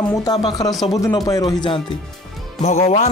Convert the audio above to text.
ମୁଁ ତା ପାଖରେ ସବୁଦିନ ପାଇଁ ରହିଯାଆନ୍ତି। ଭଗବାନ।